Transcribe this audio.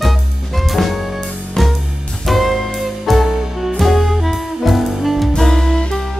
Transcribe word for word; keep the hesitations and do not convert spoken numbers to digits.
(no speech)